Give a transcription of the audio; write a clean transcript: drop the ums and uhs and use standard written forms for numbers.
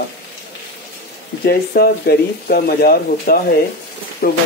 जैसा गरीब का मज़ार होता है तो।